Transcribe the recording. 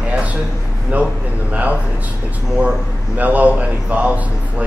Acid note in the mouth. It's more mellow and evolves in flavor.